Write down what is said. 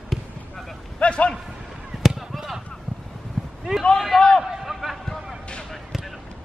Läks on!